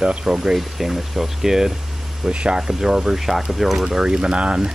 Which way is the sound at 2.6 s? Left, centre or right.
Centre.